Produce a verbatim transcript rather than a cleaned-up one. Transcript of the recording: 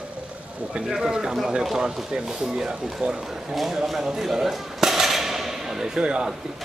Åke Nilssons gamla högtalarsystem, det fungerar fortfarande. Kan vi köra mellantid eller? Ja, det kör jag alltid.